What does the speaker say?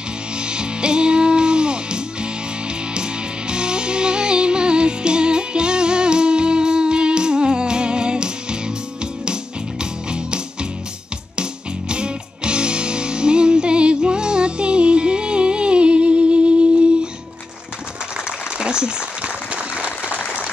Te amo, no hay más que hablar. Me entrego a ti. Gracias.